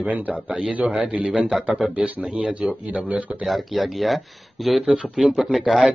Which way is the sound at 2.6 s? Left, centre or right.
Right.